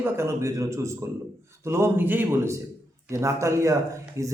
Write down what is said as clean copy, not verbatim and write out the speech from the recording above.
বা কেন বিয়ের জন্য চুজ করলো? তো লোমভ নিজেই বলেছে যে নাতালিয়া is.